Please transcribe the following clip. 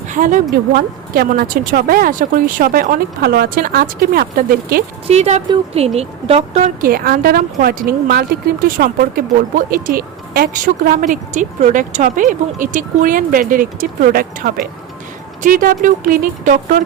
Hello everyone, কেমন আছেন সবাই? আশা করি সবাই অনেক ভালো আছেন। আজকে আমি আপনাদেরকে 3W clinic doctor K underarm whitening multi ক্রিমটি সম্পর্কে বলবো। এটি 100 গ্রামের একটি প্রোডাক্ট হবে এবং এটি কোরিয়ান ব্র্যান্ডের একটি প্রোডাক্ট হবে। 3W clinic doctor.